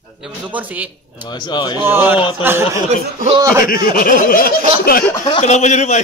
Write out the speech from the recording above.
Ya bersyukur sih. Oh, iya. Oh, tuh. Bersyukur. Kenapa jadi Pak?